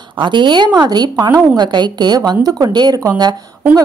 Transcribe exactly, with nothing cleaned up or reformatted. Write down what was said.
அதே மாதிரி பணம் உங்க கைக்கு வந்து கொண்டே இருக்குங்க. உங்க